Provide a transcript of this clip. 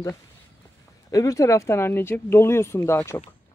Öbür taraftan anneciğim doluyorsun daha çok.